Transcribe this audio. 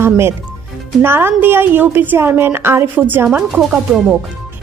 Ahmed, Narandia UP chairman Arifuzzaman খোকা প্রমুখ।